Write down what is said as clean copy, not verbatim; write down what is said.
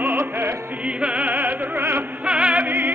Te szívedre.